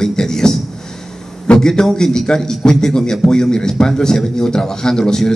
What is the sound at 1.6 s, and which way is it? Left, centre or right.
A man's voice, centre.